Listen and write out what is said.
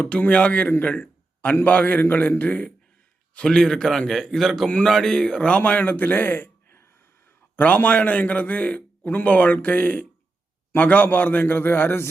ஒற்றுமையாக இருங்கள், அன்பாக இருங்கள் என்று சொல்லியிருக்கிறாங்க. இதற்கு முன்னாடி ராமாயணத்திலே, ராமாயணங்கிறது குடும்ப வாழ்க்கை, மகாபாரதங்கிறது அரசியல்.